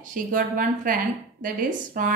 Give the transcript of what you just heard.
She got one friend, that is Ron.